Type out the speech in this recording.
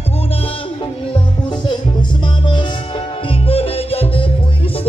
Una la puse en tus manos y con ella te fuiste.